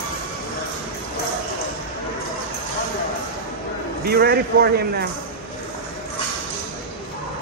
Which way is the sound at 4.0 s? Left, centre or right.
Right.